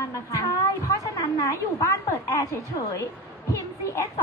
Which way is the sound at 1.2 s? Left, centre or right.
Left.